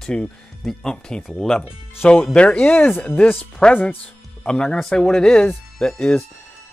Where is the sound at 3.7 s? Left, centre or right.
Left.